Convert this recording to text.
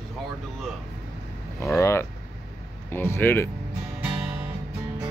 Is hard to love. All right, let's hit it.